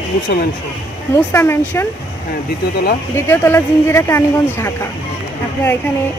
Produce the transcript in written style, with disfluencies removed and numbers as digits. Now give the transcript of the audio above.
মুসা mansion. মুসা mansion, হ্যাঁ, দ্বিতীয় তলা, দ্বিতীয় তলা, জিঞ্জিরা, কেরানীগঞ্জ, ঢাকা। আপনারা এখানে।